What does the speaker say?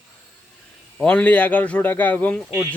Only 1100 টাকা এবং।